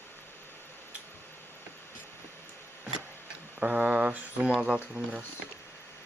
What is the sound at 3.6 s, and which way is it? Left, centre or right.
Speech, centre.